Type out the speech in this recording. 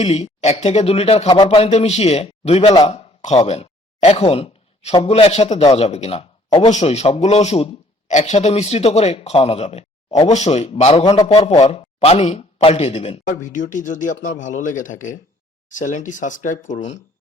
মিলি 1 থেকে 2 লিটার খাবার পানিতে মিশিয়ে দুই বেলা খাওয়াবেন। এখন সবগুলো একসাথে দেওয়া যাবে কিনা? অবশ্যই সবগুলো ওষুধ একসাথে মিশ্রিত করে খাওয়ানো যাবে। অবশ্যই 12 ঘন্টা পর পর পানি পাল্টিয়ে দিবেন। আর ভিডিওটি যদি আপনার ভালো লেগে থাকে, চ্যানেলটি সাবস্ক্রাইব করুন।